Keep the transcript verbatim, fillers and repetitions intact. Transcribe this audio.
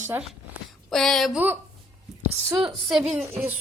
Ee, bu su sebi.